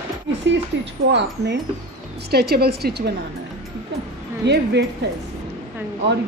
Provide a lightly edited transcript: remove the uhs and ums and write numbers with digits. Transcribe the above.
इसी स्टिच को आपने स्ट्रेचेबल स्टिच बनाना है, ठीक है। ये विड्थ है इसकी और।